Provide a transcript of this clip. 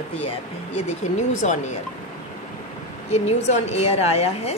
App है। ये देखिए news on air, ये news on air आया है।